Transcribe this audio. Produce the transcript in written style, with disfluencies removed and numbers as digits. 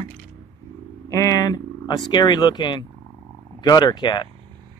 And a scary looking gutter cat.